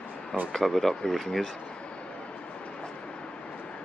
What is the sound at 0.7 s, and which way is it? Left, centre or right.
Speech, centre.